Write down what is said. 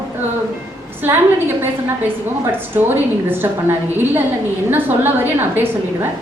ஸ்லாங்கில் நீங்கள் பேசணும்னா பேசிக்கோங்க, but story நீங்கள் டிஸ்டர்ப் பண்ணாதீங்க. இல்லை இல்லை, நீ என்ன சொல்ல வரையும் நான் அப்படியே சொல்லிடுவேன்.